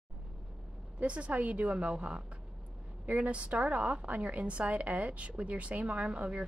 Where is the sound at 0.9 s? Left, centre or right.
Right.